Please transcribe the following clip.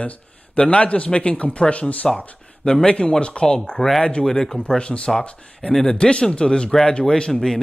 They're not just making compression socks. They're making what is called graduated compression socks. And in addition to this graduation being